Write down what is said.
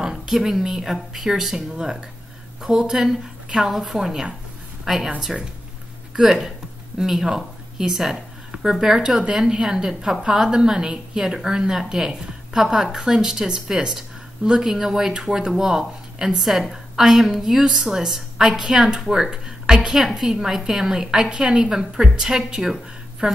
Giving me a piercing look. "Colton, California," I answered. "Good, mijo," he said. Roberto then handed Papa the money he had earned that day. Papa clenched his fist, looking away toward the wall, and said, "I am useless. I can't work. I can't feed my family. I can't even protect you from